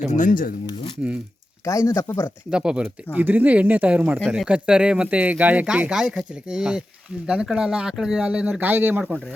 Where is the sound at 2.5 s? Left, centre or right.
Centre.